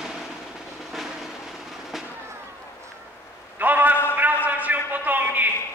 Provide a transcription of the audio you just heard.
Do was zwracam się potomni.